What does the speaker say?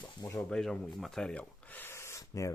Może obejrzał mój materiał. Nie.